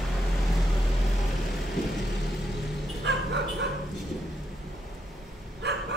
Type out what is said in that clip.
(no speech)